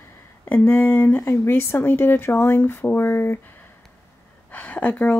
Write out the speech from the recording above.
And then I recently did a drawing for a girl.